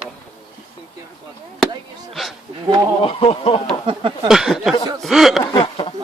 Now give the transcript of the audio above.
Daj mi jeszcze raz. Ja się.